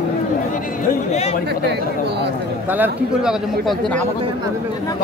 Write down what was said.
তাহলে আর কি করবে? মোক কয়েকদিন আমাকে তো।